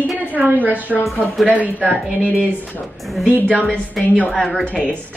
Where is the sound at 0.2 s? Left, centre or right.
Right.